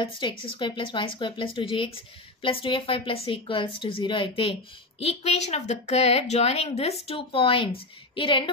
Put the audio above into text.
To x square plus y square plus 2gx plus 2fy plus equals to 0 అయితే equation of the curve joining this two points, ఈ రెండు.